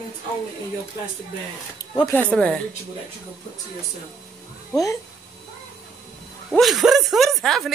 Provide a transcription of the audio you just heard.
Only in your plastic bag. What plastic bag? Reachable that you can put to yourself. What? What is happening?